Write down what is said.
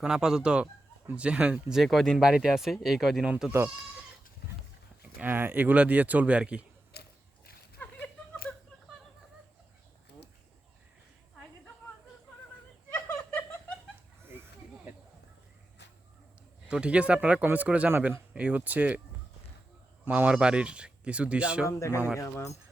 এখন আপাতত যে যে কয়দিন বাড়িতে আছে এই কয়দিন অন্তত এগুলা দিয়ে চলবে আর কি। তো ঠিক আছে, আপনারা কমেন্টস করে জানাবেন। এই হচ্ছে মামার বাড়ির কিছু দৃশ্য। মামার।